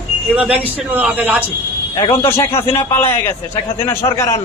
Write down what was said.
এবার bank statement আমার কাছে আছে। এখন তো শেখ হাসিনা পালায়া গেছে, শেখ হাসিনা সরকার আর।